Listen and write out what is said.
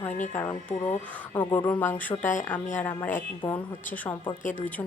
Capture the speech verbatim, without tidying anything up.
হয়নি, কারণ পুরো গরুর মাংসটাই আমি আর আমার এক বোন হচ্ছে সম্পর্কে দুইজন।